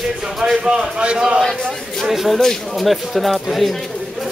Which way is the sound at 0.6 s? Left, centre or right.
Right.